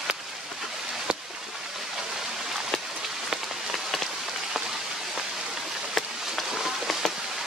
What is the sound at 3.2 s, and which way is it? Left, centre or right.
Rain on surface, centre.